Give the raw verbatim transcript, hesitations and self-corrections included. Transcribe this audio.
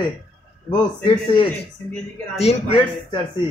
वो kids as तीन kids Jersey.